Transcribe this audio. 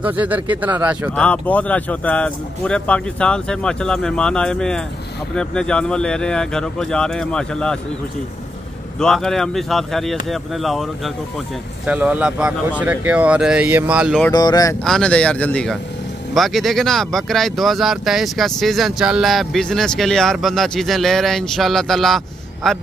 तो इधर कितना रश होता है? हाँ, बहुत रश होता है। पूरे पाकिस्तान से माशाल्लाह मेहमान आए हुए हैं, अपने अपने जानवर ले रहे हैं, घरों को जा रहे हैं माशाल्लाह हंसी खुशी। दुआ करें हम भी साथ खैरियत से अपने लाहौर घर को पहुँचे। चलो अल्लाह पाक खुश रखे। और ये माल लोड हो रहा है, आने दे यार जल्दी का। बाकी देखे ना, बकरा ईद 2023 का सीज़न चल रहा है, बिजनेस के लिए हर बंदा चीज़ें ले रहे हैं इंशाअल्लाह ताला। अब।